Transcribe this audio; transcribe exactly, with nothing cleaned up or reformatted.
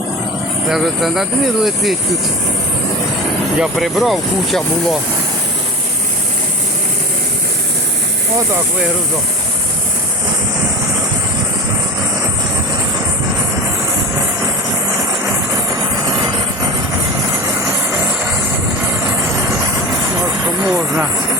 Це вже це на двір летить тут. Я прибрав, куча була. Отак вигрузок. Так що можна.